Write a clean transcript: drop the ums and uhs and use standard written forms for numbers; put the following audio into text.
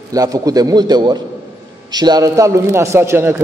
Le-a făcut de multe ori și le-a arătat lumina sa cea.